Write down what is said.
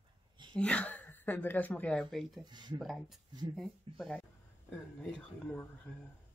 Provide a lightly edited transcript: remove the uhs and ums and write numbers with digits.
Ja, de rest mag jij opeten. Vooruit. Vooruit. Een hele goede morgen.